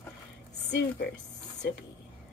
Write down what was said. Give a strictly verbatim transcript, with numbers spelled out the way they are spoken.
Super soapy.